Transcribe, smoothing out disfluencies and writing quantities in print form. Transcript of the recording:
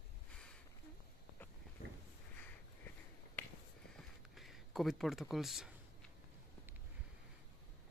COVID protocols.